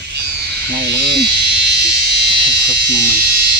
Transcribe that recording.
Nàyเลย Mình.